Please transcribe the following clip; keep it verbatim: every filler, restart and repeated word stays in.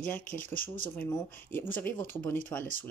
Il y a quelque chose vraiment, vous avez votre bonne étoile sous